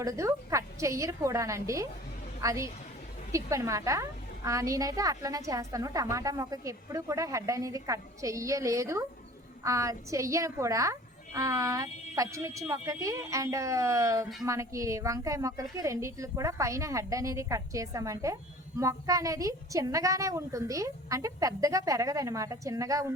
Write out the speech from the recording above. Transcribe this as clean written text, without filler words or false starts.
Cut చెయ్యరు కూడానండి. అది టిప్ అనమాట. నేనైతే అట్లనే చేస్తాను. టమాటా మొక్కకి ఎప్పుడు కూడా హెడ్ అనేది కట్ చెయ్యలేదు, చెయ్యను కూడా. పచ్చిమిర్చి మొక్కకి అండ్ మనకి వంకాయ మొక్కలకి రెండిట్లు కూడా పైన హెడ్ అనేది కట్ చేసామంటే మొక్క అనేది చిన్నగానే ఉంటుంది, అంటే పెద్దగా పెరగదనమాట. చిన్నగా.